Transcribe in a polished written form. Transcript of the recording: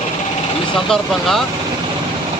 ఈ సందర్భంగా.